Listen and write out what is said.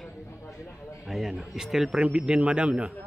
Ayan, oh. Steel frame din, madam, no?